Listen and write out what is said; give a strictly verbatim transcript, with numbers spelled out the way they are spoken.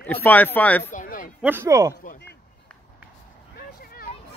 It's five five. What's score?